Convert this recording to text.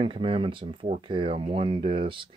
Ten Commandments in 4K on one disc.